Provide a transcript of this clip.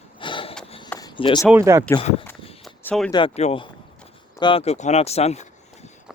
이제 서울대학교가 그 관악산.